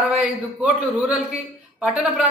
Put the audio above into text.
65 కోట్లు రూరల్కి, పట్టణ